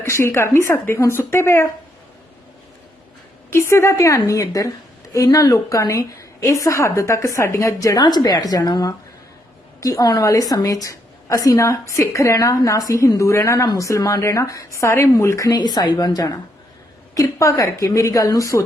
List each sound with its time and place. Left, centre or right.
0.0 s a woman's voice: left
3.5 s a woman's voice: left
15.5 s a woman's voice: left
17.3 s a woman's voice: left